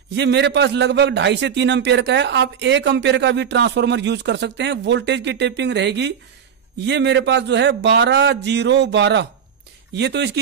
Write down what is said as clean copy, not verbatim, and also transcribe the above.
ये मेरे पास लगभग 2.5 से 3 एम्पियर का है। आप 1 एम्पियर का भी ट्रांसफार्मर यूज कर सकते हैं। वोल्टेज की टेपिंग रहेगी। ये मेरे पास जो है 12 0 12, ये तो इसकी।